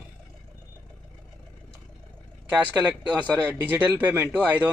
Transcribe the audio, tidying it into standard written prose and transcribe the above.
Cash collect, sorry, digital payment. 500.